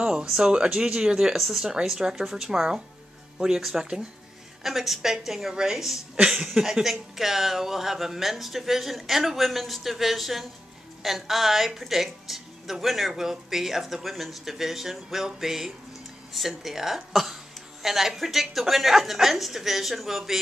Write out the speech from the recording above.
Oh, so Gigi, you're the assistant race director for tomorrow. What are you expecting? I'm expecting a race. I think we'll have a men's division and a women's division, and I predict the winner will be of the women's division will be Cynthia. And I predict the winner in the men's division will be